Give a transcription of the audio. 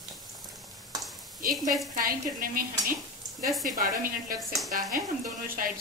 एक batch fry करने में हमें 10 से 12 मिनट लग सकता है। हम दोनों साइड।